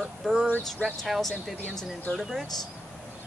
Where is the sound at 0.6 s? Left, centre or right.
Centre.